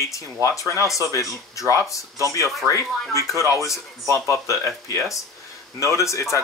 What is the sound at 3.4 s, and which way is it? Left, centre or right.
Speech, left.